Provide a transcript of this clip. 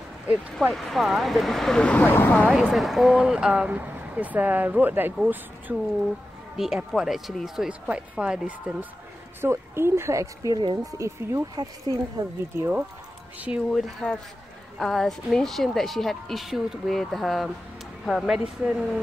It's quite far. The distance is quite far. It's an old, it's a road that goes to the airport actually. So it's quite far distance. So in her experience, if you have seen her video, she would have mentioned that she had issues with her medicine.